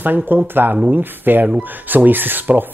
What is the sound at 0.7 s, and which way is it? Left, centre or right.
Speech, centre.